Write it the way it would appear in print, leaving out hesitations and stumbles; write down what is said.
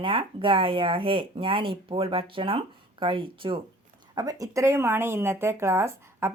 ഖായാ ഹേ, ഞാൻ ഇപ്പോൾ ഭക്ഷണം കഴിച്ചു. അപ്പം ഇത്രയുമാണ് ഇന്നത്തെ ക്ലാസ്.